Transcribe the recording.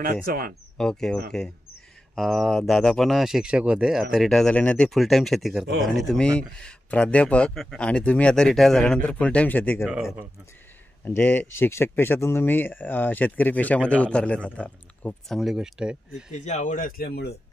Chavan. Okay okay. दादा पण शिक्षक होते, आता रिटायर झाल्याने ते फुल टाईम शेती करतात आणि तुम्ही प्राध्यापक आणि तुम्ही आता रिटायर झाल्यानंतर फुल टाईम शेती करताय. म्हणजे शिक्षक पेशातून तुम्ही शेतकरी पेशामध्ये उतरलेत आता, खूप चांगली गोष्ट आहे. एक त्याची आवड असल्यामुळं.